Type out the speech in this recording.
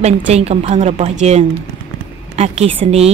បញ្ចេញកំហឹងរបស់យើង។ អគ្គិសនី។